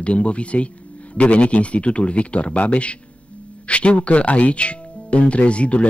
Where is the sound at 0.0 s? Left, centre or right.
Left.